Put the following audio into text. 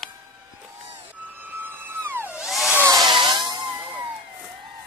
(no speech)